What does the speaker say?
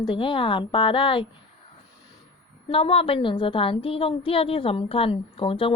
ถึงให้อาหารปลาได้ นับว่าเป็นหนึ่งสถานที่ท่องเที่ยวที่สำคัญของจังหวัด